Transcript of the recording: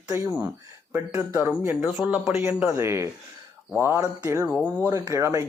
அனைத்தையும் பெற்றுத்தரும் என்று சொல்லப்படுகின்றது. வாரத்தில் ஒவ்வொரு கிழமை.